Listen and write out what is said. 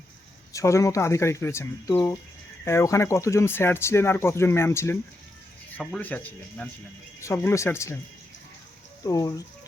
ছজন মতো আধিকারিক রয়েছেন। তো ওখানে কতজন স্যার ছিলেন আর কতজন ম্যাম ছিলেন? সবগুলো স্যার ছিলেন, ম্যাম ছিলেন না। সবগুলো স্যার ছিলেন। তো।